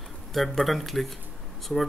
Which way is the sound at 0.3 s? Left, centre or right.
Centre.